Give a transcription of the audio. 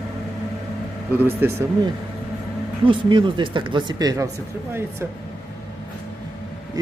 До 27. Плюс-мінус десь так 25 градусів тримається.